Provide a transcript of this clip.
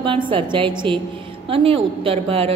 દબાણ સર્જાય છે અને ઉત્તર ભારત.